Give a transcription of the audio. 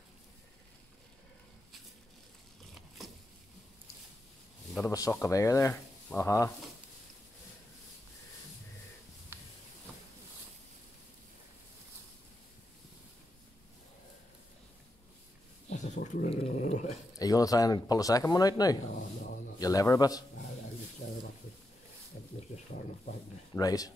A bit of a suck of air there. Uh-huh. That's the first one anyway. Are you going to try and pull a second one out now? No, no, no. You lever a bit? I just lever a bit, but it was just far enough back now. Right.